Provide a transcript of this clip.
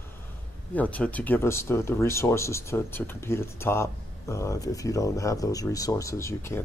You know, to give us the resources to compete at the top. If you don't have those resources, you can't.